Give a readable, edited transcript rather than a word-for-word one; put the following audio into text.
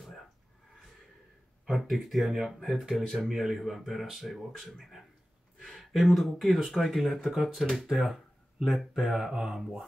Addiktien ja hetkellisen mielihyvän perässä juokseminen. Ei muuta kuin kiitos kaikille, että katselitte ja leppeää aamua.